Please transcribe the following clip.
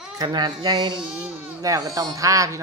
ขนาดใหญ่แล้วก็ต้องทาพี่